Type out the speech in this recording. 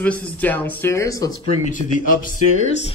This is downstairs. Let's bring you to the upstairs.